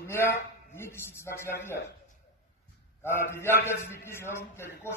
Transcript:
Νέα διοίκηση της Ταξιαρχίας. Κατά τη διάρκεια της διοικήσεώς μου, κεντρικός.